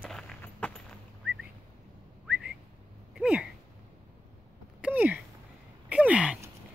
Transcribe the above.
Come here. Come here. Come on.